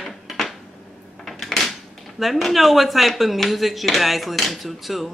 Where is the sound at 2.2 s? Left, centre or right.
Centre.